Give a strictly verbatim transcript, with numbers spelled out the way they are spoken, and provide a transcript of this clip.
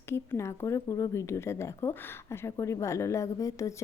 Skip না করে পুরো ভিডিওটা দেখো, আশা করি ভালো লাগবে। তো।